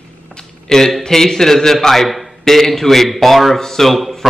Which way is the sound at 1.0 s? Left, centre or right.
Centre.